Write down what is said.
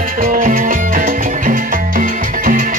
(no speech)